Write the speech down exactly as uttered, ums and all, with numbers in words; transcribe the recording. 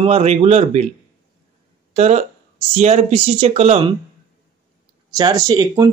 किंवा regular bell. तर C R P सीचे कलम चारशे एकोण.